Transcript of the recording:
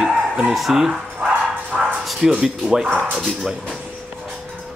Let me see. Still a bit white, a bit white.